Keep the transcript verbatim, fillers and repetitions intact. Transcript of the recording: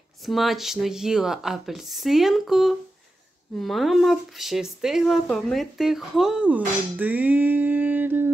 Смачно їла апельсинку. Мама ще встигла помити холодильник.